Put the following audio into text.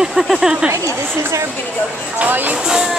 Alrighty, this is our Oh, you.